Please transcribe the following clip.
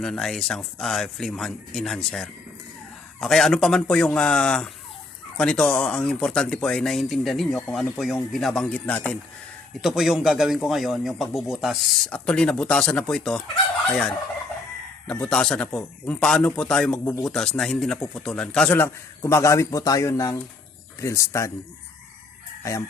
Nun ay isang flame enhancer. Okay, ano pa man po yung kung ito, ang importante po ay naiintindihan ninyo kung ano po yung binabanggit natin. Ito po yung gagawin ko ngayon, yung pagbubutas. Actually, nabutasan na po ito. Ayan. Nabutasan na po. Kung paano po tayo magbubutas na hindi napuputulan. Kaso lang, gumagamit po tayo ng drill stand. Ayan.